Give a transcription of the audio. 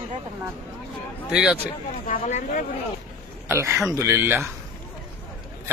ঠিক আছে, আলহামদুলিল্লাহ।